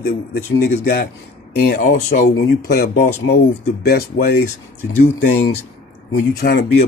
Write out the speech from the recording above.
That you niggas got. And also, when you play a boss move, the best ways to do things when you trying to be a